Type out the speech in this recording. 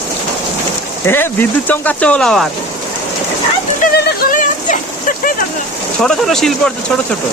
এ বিদ্যুৎ চমকাচ্ছে বলো আবার। ছোট ছোট শিল পড়ছে, ছোট ছোট।